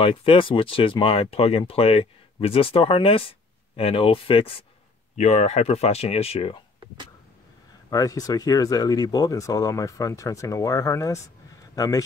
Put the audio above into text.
Like this, which is my plug and play resistor harness, and it will fix your hyperflashing issue. Alright, so here is the LED bulb installed on my front turn signal wire harness. Now make